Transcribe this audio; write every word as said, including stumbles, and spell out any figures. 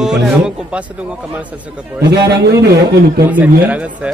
Kompas tu kamar satu ke. Odo arang udo ko luton.